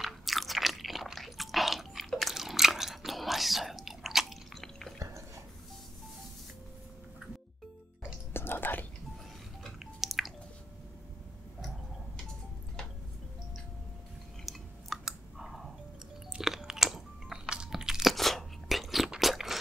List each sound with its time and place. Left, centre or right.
0.0 s chewing: centre
4.9 s drip: right
8.3 s whispering: left
9.9 s drip: centre
14.4 s chewing: centre
17.5 s crunch: centre
18.1 s crunch: centre